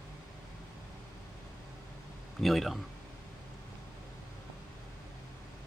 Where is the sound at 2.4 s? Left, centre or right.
Centre.